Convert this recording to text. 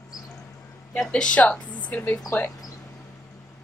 Get this shot, because he's going to move quick.